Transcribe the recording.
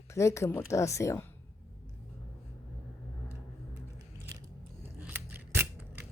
브레이크 못 닫았어요.